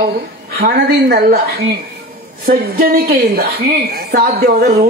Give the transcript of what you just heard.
ಹಣದಿಂದಲ್ಲ, ಸಜ್ಜನಿಕೆಯಿಂದ ಸಾಧ್ಯವಾದ.